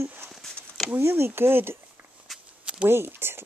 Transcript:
Really good weight.